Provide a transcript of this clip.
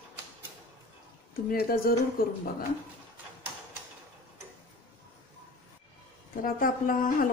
तुम्ही एकदा जरूर करून बघा. तर आता आपला हा हलवा.